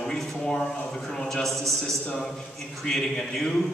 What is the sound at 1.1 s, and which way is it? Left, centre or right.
A man's voice, centre.